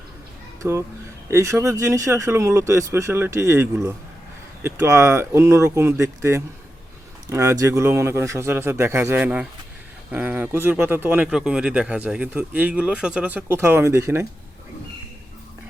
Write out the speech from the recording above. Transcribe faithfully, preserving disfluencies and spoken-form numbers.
তো এইসবের জিনিসে আসলে মূলত স্পেশালিটি এইগুলো একটু অন্যরকম দেখতে, যেগুলো মনে করেন সচরাচর দেখা যায় না। কচুর পাতা তো অনেক রকমেরই দেখা যায়, কিন্তু এইগুলো সচরাচর কোথাও আমি দেখি নাই।